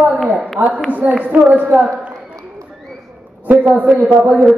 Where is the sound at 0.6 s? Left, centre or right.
Right.